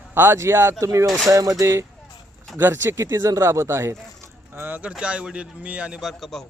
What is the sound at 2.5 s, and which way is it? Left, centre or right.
Speech, right.